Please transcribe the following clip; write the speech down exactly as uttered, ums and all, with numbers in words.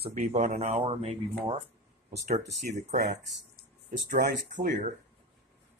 This will be about an hour, maybe more. We'll start to see the cracks. This dries clear.